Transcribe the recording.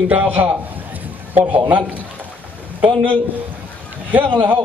တႆးႁဝ်းၶႃႈ ပွတ်းႁွင်ႇၼၼ်ႉ တွၼ်ႈၼိုင်ႈ ႁႅင်းလႄႈႁဝ်း